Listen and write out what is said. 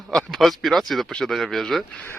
Albo aspiracje do posiadania wieży.